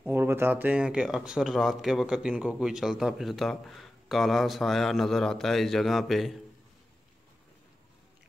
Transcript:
और बताते हैं कि अक्सर रात के वक्त इनको कोई चलता फिरता काला साया नज़र आता है इस जगह पे।